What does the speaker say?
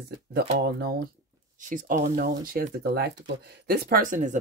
The all-known. She's all-known. She has the galactical. This person is a